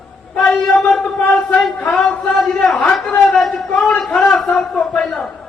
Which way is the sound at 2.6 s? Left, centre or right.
Centre.